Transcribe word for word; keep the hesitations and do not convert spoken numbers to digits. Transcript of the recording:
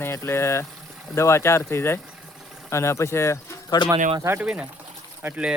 એટલે દવા ચાર થઈ જાય અને પછી ખડમાં ને એમાં છાંટવી ને એટલે.